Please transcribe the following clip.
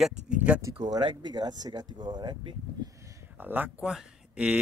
Il Gattico Rugby, grazie Gattico Rugby, all'acqua. E